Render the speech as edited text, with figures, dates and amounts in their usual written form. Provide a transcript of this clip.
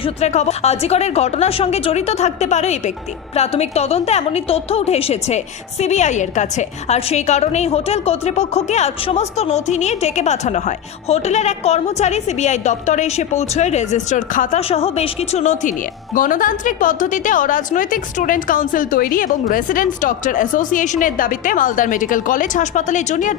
সূত্রে খবর, আরজিকরের ঘটনার সঙ্গে জড়িত থাকতে পারে এই ব্যক্তি। প্রাথমিক তদন্তে এমনই তথ্য উঠে এসেছে সিবিআই এর কাছে। আর সেই কারণেই হোটেল কর্তৃপক্ষকে আজ সমস্ত নথি নিয়ে ডেকে পাঠানো হয়। হোটেলের এক কর্মচারী সিবিআই দপ্তরে এসে পৌঁছয় রেজিস্টার খাতা সহ বেশ কিছু নথি নিয়ে। গণতান্ত্রিক পদ্ধতিতে অরাজনৈতিক স্টুডেন্ট কাউন্সিল তৈরি এবং রেসিডেন্টস ডক্টর অ্যাসোসিয়েশনের দাবিতে মালদার মেডিকেল কলেজ হাসপাতালে জুনিয়র